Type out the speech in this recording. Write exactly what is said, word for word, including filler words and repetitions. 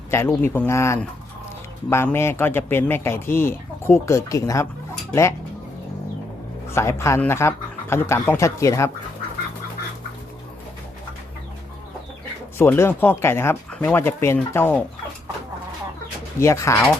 จ่ายลูกมีผลงาน บางแม่ก็จะเป็นแม่ไก่ที่คู่เกิดเก่งนะครับ และ สายพันธุ์นะครับ พันธุกรรมต้องชัดเจนนะครับ ส่วนเรื่องพ่อไก่นะครับ ไม่ว่าจะเป็นเจ้า เยียขาว